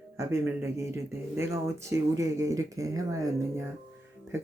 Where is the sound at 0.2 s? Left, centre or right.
Centre.